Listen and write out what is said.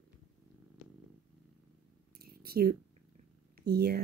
Cute. Yeah.